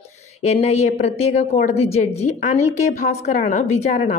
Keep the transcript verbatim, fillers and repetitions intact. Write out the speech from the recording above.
N I A പ്രത്യേക കോടതി judge Anil K ഭാസ്കറാണ് വിചാരണ.